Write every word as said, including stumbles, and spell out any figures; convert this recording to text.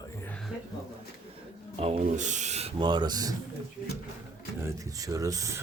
Avanos mağarası. Evet, geçiyoruz.